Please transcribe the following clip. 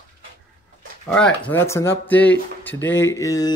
All right, so that's an update. Today is